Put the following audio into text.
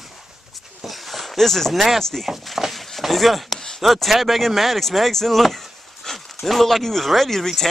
This is nasty. He's got the tag back in Maddox. Maddox didn't look like he was ready to be tagged.